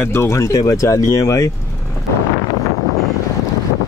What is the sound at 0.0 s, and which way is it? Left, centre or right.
Speech, left.